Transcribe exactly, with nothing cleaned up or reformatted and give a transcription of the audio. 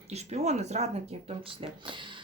І шпіони, зрадники в тому числі.